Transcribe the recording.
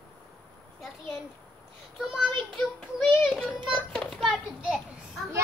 That's the end. So, Mommy, please do not subscribe to this.